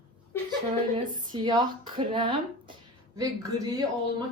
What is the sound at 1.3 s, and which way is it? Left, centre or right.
Speech, centre.